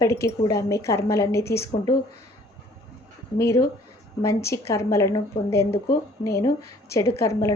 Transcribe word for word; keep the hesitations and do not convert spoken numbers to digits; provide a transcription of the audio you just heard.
ఇప్పటికీ కూడా మీ కర్మలన్నీ తీసుకుంటూ మీరు మంచి కర్మలను పొందేందుకు నేను చెడు కర్మలను.